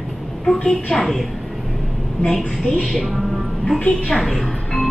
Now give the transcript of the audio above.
Bukit Jalil. Next station, Bukit Jalil.